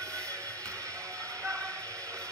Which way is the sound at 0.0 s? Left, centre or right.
Right.